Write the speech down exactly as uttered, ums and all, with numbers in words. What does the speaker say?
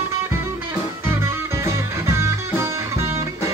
(no speech)